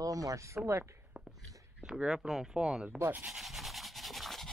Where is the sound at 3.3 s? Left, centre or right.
Centre.